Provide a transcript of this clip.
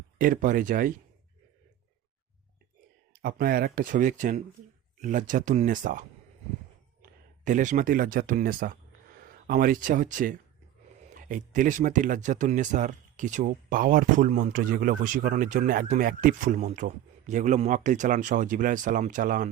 এরপরে যাই, আপনারা আর একটা ছবি দেখছেন, লজ্জাতুন্নেসা, তেলেসমাতি লজ্জাতুন্নেসা। আমার ইচ্ছা হচ্ছে এই তেলেসমাতি লজ্জাতুন্নেসার কিছু পাওয়ারফুল মন্ত্র, যেগুলো বশীকরণের জন্য একদম অ্যাক্টিভ ফুল মন্ত্র, যেগুলো মোয়াক্কেল চালান সহ জিবরাইল সালাম চালান।